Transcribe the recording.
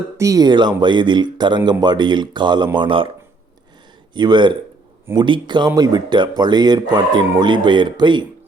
67ஆம் வயதில் தரங்கம்பாடியில் காலமானார். இவர் முடிக்காமல் விட்ட பழைய ஏற்பாட்டின் மொழிபெயர்ப்பை